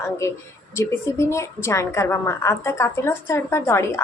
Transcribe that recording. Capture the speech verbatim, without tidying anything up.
અંગે જીપીસીબીને જાણ કરવામાં આવતા કાફલો સ્થળ પર દોડી.